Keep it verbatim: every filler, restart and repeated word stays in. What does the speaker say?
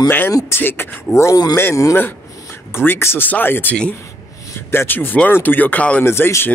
Romantic Roman Greek society that you've learned through your colonization.